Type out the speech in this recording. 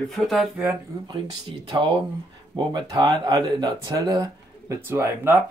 Gefüttert werden übrigens die Tauben momentan alle in der Zelle mit so einem Napf.